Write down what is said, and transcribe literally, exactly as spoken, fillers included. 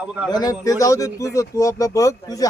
नाही, नाही, ते जाऊ दे तुझं तू आपलं बघ तुझ्या.